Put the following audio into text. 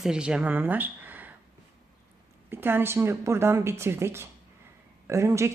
Göstereceğim hanımlar. Bir tane şimdi buradan bitirdik. Örümcek.